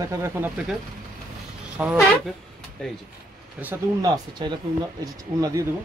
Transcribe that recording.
দেখাবো এখন আপনাকে সারারা টাইপের। এই যে এর সাথে উন্না আছে, চাইলে আপনি উন্না, এই যে উন্না দিয়ে দেবো।